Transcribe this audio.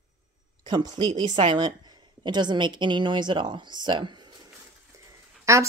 Completely silent. It doesn't make any noise at all. So,